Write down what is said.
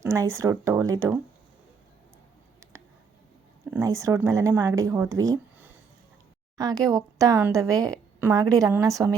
Nice road toll ಇದು. Nice road ಮೇಲೇ ಮಾಗಡಿಗೆ ಹೋದ್ವಿ. ಹಾಗೆ ಹೋಗ್ತಾ on the way Magadi Ranganatha Swamy.